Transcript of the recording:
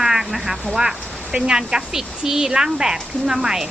ากๆนะคะ เพราะว่าเป็นงานกราฟิกที่ร่างแบบขึ้นมาใหม่